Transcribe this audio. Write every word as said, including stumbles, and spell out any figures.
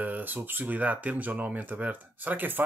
Sobre a possibilidade de termos ou não a mente aberta? Será que é fácil?